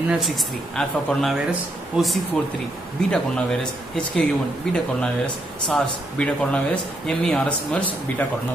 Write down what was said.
NL63 alpha coronavirus, OC43 beta coronavirus, HKU1 beta coronavirus, SARS beta coronavirus, MERS MERS beta corona.